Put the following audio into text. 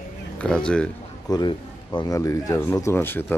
কাজে করে বাঙালি যারা নতুন আসে তারা।